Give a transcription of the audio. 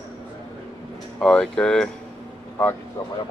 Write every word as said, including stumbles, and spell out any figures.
A ver qué. Ah, aquí está.